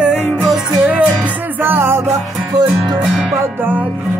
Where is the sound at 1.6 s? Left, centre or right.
Right.